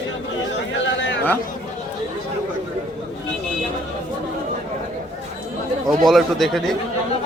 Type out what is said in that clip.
হ্যাঁ, ও বলো একটু দেখে নি।